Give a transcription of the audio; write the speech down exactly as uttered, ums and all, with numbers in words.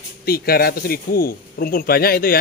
tiga ratus ribu, rumpun banyak itu ya.